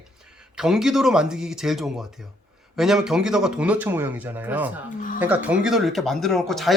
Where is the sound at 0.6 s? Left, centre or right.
Centre.